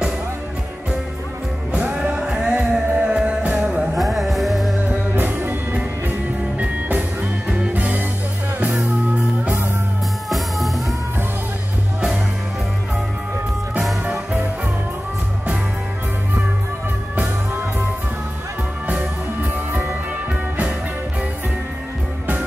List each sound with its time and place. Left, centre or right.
1.7 s music: centre
3.9 s music: centre
4.8 s music: right
10.3 s music: centre
19.5 s music: right